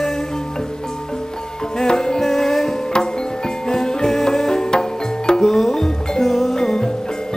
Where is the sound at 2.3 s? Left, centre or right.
Centre.